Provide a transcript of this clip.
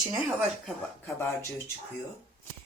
İçine hava kabarcığı çıkıyor.